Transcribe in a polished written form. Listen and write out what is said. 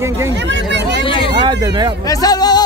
Ah, del Mega. ¡El Salvador!